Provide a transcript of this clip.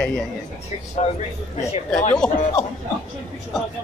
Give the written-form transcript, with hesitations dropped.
Yeah.